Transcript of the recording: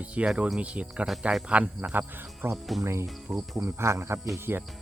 เชียโดยมีเขตกระจายพันธุ์นะครับ ครอบคลุมในภูมิภาคนะครับเอเชีย